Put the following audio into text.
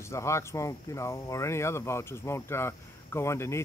The hawks won't, or any other vultures won't go underneath.